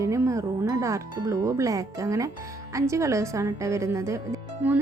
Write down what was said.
Maroon, dark blue, black, അങ്ങനെ 5 കളേഴ്സാണ് കേട്ടോ വരുന്നത്. 3.